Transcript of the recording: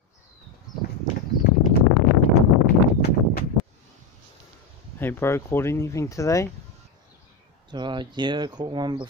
Hey bro, caught anything today? So yeah, I caught one before.